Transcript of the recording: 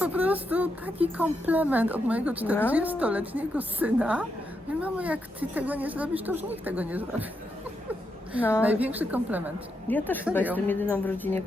Po prostu taki komplement od mojego 40-letniego syna. Mówię: mamo, jak ty tego nie zrobisz, to już nikt tego nie zrobi. No. Największy komplement. Ja też chyba Serio? jestem jedyną w rodzinie,